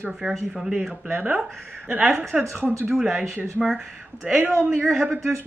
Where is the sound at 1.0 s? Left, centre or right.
Right.